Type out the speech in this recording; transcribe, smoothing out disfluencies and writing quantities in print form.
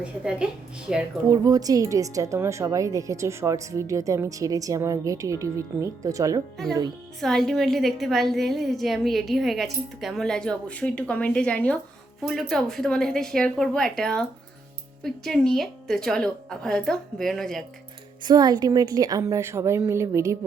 সাথে আগে শেয়ার করব। পরবো হচ্ছে এই ড্রেসটা, তোমরা সবাই দেখেছো শর্টস ভিডিওতে আমি ছেড়েছি আমার get ready with me. তো চলো বেরোই। সো আলটিমেটলি দেখতে পারলে যে আমি রেডি হয়ে গেছি। তো কেমন লাগছে অবশ্যই একটু কমেন্টে জানিও। ফুল লুকটা অবশ্যই তোমাদের সাথে শেয়ার করবো একটা পিকচার নিয়ে। তো চলো আপাতত বেরোনো যাক। সো আলটিমেটলি আমরা সবাই মিলে বেরিয়ে।